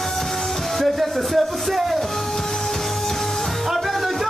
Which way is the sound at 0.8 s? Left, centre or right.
Centre.